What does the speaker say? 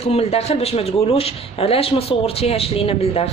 من الداخل باش ما تقولوش علاش ما صورتيهاش لينا من الداخل.